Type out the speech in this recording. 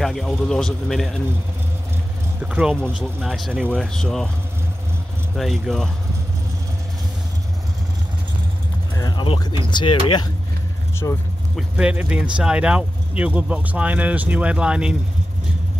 Can't get hold of those at the minute, and the chrome ones look nice anyway, so there you go. Have a look at the interior. So we've painted the inside out, new glove box liners, new headlining.